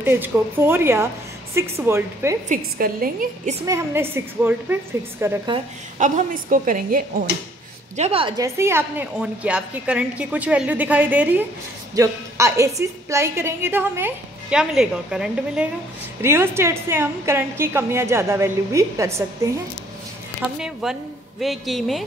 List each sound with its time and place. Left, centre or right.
0.0 s a woman's voice: centre
2.5 s a woman's voice: right
3.6 s a woman's voice: centre
5.9 s a woman's voice: right; by 22.0 s centre